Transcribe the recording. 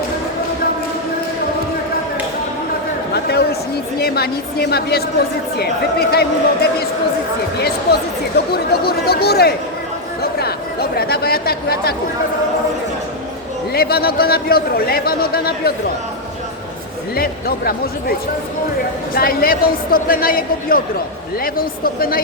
Mateusz, nic nie ma, nic nie ma, bierz pozycję. Wypychaj mu nogę, bierz pozycję, bierz pozycję. Do góry, do góry, do góry! Dobra, dobra, dawaj, atakuj, atakuj. Lewa noga na biodro, lewa noga na biodro. Dobra, może być. Daj lewą stopę na jego biodro. Lewą stopę na